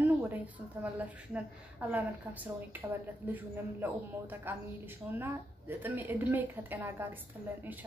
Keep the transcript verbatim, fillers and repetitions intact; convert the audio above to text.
ወደ እሱም ተመላሾች ነን። አላህ መልካም ስራውን ይቀበለት፣ ልጁንም ለኡማው ጠቃሚ ልጅ ነውና እድሜ ከጤና ጋር ይስጥልን።